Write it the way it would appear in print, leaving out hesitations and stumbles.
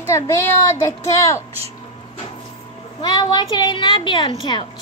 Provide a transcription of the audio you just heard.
To be on the couch. Well, why can I not be on the couch?